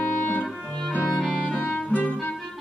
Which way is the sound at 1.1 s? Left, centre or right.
Centre.